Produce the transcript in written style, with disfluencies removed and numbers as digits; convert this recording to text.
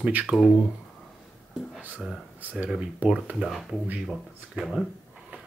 Se sériový port dá používat skvěle.